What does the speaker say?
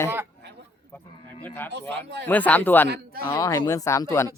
13,000 ถ้วน อ๋อ ให้ 13,000 ถ้วน